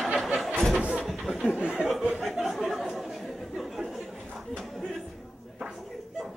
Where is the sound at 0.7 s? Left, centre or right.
Right.